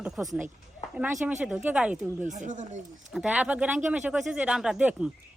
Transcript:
খোঁজ নাই। মাসে মাসে ধরে গাড়িতে উঠেছে। তাই আপনার গ্রামকে মাসে কইছে যে এটা আমরা দেখুন।